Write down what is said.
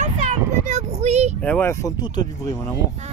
On fait un peu de bruit. Eh ouais, elles font toutes du bruit, mon amour.